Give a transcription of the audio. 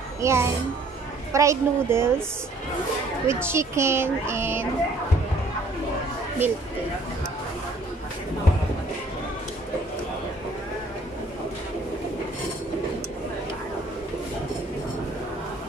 Yan. Fried noodles with chicken and milk tea.